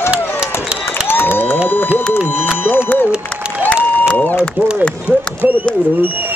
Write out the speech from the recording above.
And the attempt is no good. Our score is 6 for the Gators.